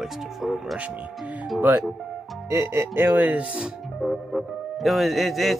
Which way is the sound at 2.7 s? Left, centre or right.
Right.